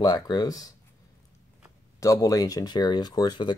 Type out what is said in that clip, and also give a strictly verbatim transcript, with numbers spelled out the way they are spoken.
Black Rose. Double Ancient Fairy, of course, for the